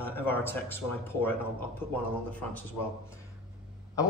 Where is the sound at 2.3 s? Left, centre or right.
Centre.